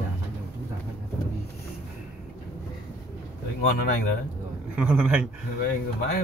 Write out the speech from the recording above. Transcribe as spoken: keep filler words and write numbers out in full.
Đấy, ngon hơn anh đấy. Ngon hơn anh. Với anh mãi.